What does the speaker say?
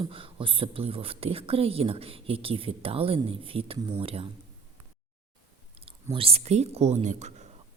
Особливо в тих країнах, які віддалені від моря. Морський коник.